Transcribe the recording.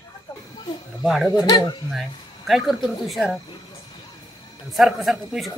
अरे भाडं भरणं होत नाही, काय करतो रे तू शहरात? आणि सारखं सारखं पैसे.